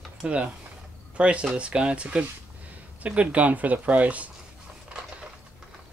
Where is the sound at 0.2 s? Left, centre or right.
Centre.